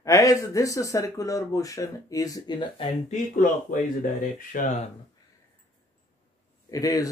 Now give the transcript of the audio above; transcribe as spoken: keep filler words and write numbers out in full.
As this circular motion is in anti-clockwise direction, it is.